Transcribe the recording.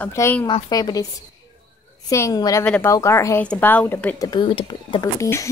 I'm playing my favorite thing whenever the Bogart has the bow, the booty.